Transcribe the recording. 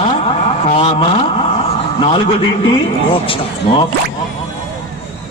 కామ, నాలుగోది ఏంటి? మోక్ష. మోక్ష.